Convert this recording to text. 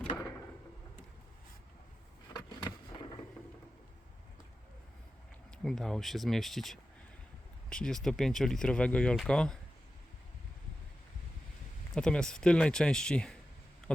Udało się zmieścić 35-litrowego Jolko. Natomiast w tylnej części